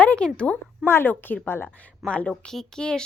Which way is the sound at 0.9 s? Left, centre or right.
Left.